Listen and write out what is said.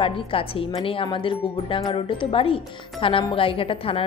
বাড়ির কাছেই, মানে আমাদের গোবরডাঙ্গা রোডে তো বাড়ি, থানা গাইঘাটা থানার।